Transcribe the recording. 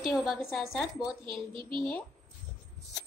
होबा के साथ साथ बहुत हेल्दी भी है।